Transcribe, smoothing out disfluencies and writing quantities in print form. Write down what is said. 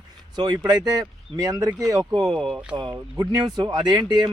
So ఇప్పుడైతే మీ అందరికీ ఒక గుడ్ న్యూస్. అదేంటి?